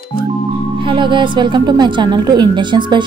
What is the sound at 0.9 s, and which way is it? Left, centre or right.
A woman's voice, centre.